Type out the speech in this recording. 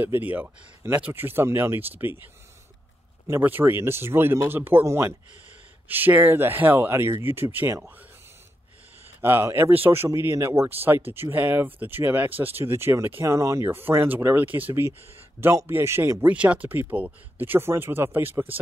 Video. And that's what your thumbnail needs to be. Number three, and this is really the most important one, share the hell out of your YouTube channel. Every social media network site that you have access to, that you have an account on, your friends, whatever the case may be, don't be ashamed. Reach out to people that you're friends with on Facebook and say,